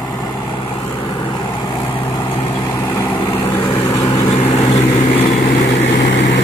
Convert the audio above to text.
(no speech)